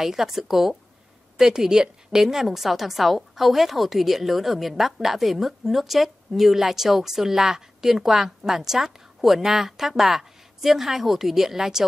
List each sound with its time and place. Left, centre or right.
0.0 s a woman's voice: centre